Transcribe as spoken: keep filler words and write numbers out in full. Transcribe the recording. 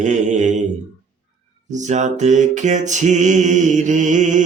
যা দেখেছি রে।